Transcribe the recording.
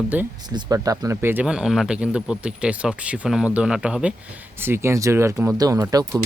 মধ্যে স্লিভস পার্টটা আপনারা পেয়ে যাবেন। ওড়নাটা কিন্তু প্রত্যেকটাই সফট শিফনের মধ্যে ওড়নাটা হবে, সিকোয়েন্স জরি ওয়ার্কের মধ্যে ওড়নাটাও খুবই।